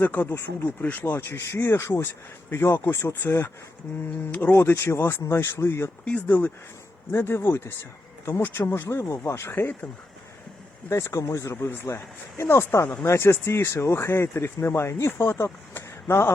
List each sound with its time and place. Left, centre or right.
0.0 s speech: left
4.5 s speech: left
6.2 s speech: left
10.8 s speech: left